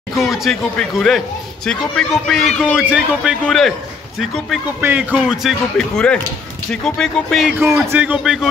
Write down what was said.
Piku, chiku piku re, chiku piku piku, chiku piku re, chiku piku piku, chiku piku re, chiku piku piku, chiku piku.